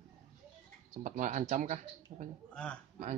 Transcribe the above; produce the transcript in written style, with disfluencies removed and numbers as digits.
Sempat mengancam kah? Apanya?